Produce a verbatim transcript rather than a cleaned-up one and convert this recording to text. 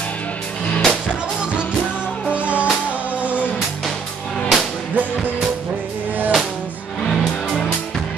Troubles will come, they will pass.